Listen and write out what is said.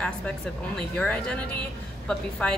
Aspects of only your identity, but be